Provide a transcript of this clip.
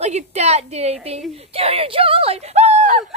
Like if that did anything. Dude, your jawline! Ah!